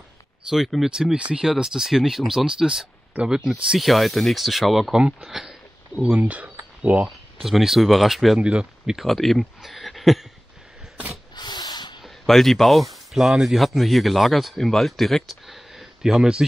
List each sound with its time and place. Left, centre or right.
0.8 s speech: centre
1.1 s speech: right
3.9 s speech: centre
4.9 s speech: right
5.3 s speech: centre
6.0 s speech: right
7.4 s speech: centre
8.4 s speech: right
9.0 s speech: centre
9.6 s a sound: centre
12.3 s speech: centre
15.4 s speech: centre